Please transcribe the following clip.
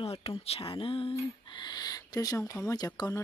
Los rooj tshav na. Twb zoo qhov muaj cov kaus no.